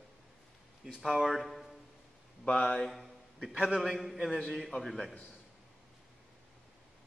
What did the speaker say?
is powered by the pedaling energy of your legs.